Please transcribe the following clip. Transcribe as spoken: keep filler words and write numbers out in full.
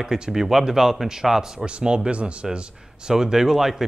Likely to be web development shops or small businesses, so they will likely